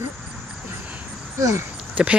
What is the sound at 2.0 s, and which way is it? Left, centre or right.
Speech, right.